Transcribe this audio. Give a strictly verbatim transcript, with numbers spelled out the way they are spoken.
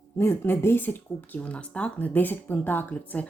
Не, не десять кубків у нас, так? Не десять пентаклів, це.